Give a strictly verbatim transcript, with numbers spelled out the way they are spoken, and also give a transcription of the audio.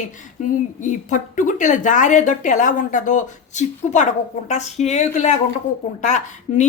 ఈ పట్టుకుంటే ఇలా జారేదట్టు ఎలా ఉంటుందో, చిక్కు పడకోకుండా, షేకులాగా ఉండకోకుండా.